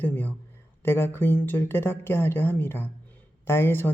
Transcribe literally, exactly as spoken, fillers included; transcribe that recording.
믿으며 내가 그인 줄 깨닫게 하려 함이라. 나의 전.